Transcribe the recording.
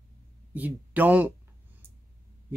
You don't.